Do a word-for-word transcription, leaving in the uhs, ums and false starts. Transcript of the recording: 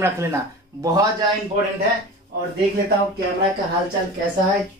रख लेना, बहुत ज़्यादा इंपॉर्टेंट है। और देख लेता हूँ कैमरा का हालचाल कैसा है।